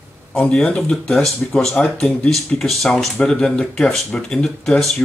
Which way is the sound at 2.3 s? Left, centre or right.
Centre.